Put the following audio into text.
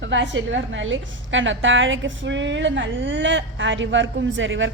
ഭാഷയിൽ പറഞ്ഞാൽ കണ്ടോ, താഴേക്ക് ഫുള്ള് നല്ല അരിവർക്കും സെറി.